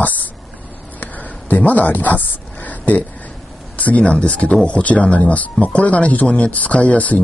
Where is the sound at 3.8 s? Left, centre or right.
Left.